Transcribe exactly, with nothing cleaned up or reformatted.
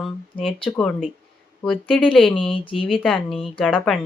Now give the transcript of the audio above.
నేర్చుకోండి. ఒత్తిడి లేని జీవితాన్ని గడపండి.